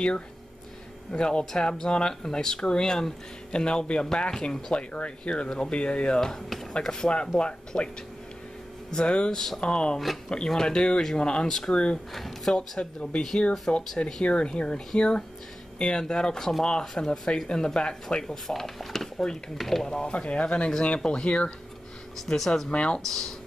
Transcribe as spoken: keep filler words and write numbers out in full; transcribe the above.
Here. It's got little tabs on it, and they screw in, and there'll be a backing plate right here that'll be a uh, like a flat black plate. Those, um, what you wanna do is you wanna unscrew Phillips head that'll be here, Phillips head here, and here, and here, and that'll come off, and the face and the back plate will fall off, or you can pull it off. Okay, I have an example here. So this has mounts.